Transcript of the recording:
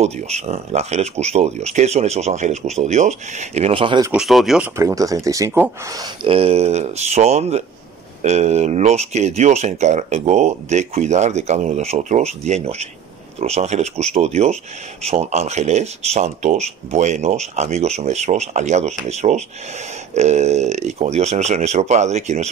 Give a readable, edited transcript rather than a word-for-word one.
¿Eh? Los ángeles custodios. ¿Qué son esos ángeles custodios? Y bien, los ángeles custodios, pregunta 35, son los que Dios encargó de cuidar de cada uno de nosotros día y noche. Los ángeles custodios son ángeles santos, buenos, amigos nuestros, aliados nuestros. Y como Dios es nuestro Padre, quiere nuestro